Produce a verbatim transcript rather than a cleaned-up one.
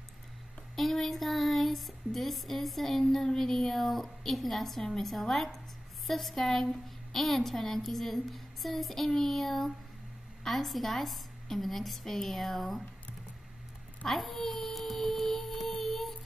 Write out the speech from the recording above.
Anyways guys, this is the end of the video. If you guys don't miss a like, subscribe, and turn on notifications so this video. I'll see you guys in the next video. Bye!